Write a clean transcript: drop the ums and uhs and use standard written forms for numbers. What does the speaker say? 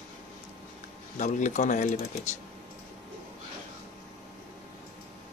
Double click on ILE package.